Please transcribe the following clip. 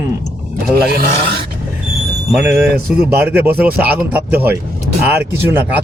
ভাল লাগে না, মানে শুধু বাড়িতে বসে বসে আগুন তাপতে হয়, আর কিছু না। কাজ।